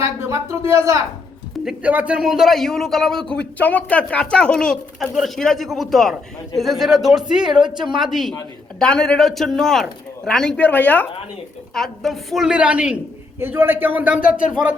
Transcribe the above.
লাগবে মাত্র 2000। দেখতে পাচ্ছেন বন্ধুরা, ইউলো কালার মধ্যে খুবই চমৎকার কাঁচা হলুদ একবারে সিরাজি কবুতর। এই যে যেটা ধরছি এটা হচ্ছে মাদি, ডানের এটা হচ্ছে নর। রানিং পেয়ার ভাইয়া, একদম ফুললি রানিং। এই জোড়া কেমন দাম যাচ্ছেন ফরহাদ?